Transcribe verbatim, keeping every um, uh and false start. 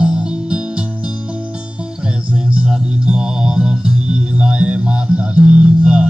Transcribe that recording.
Presença de clorofila é mata viva.